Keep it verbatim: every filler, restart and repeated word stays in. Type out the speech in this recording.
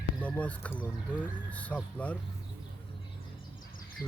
Namaz kılındı. Saflar.